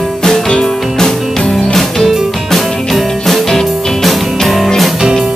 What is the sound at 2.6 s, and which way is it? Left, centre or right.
Music, centre.